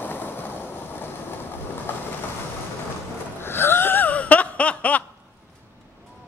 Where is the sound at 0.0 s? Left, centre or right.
Left.